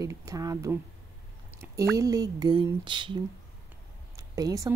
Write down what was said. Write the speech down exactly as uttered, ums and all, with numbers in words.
Delicado, elegante. Pensa.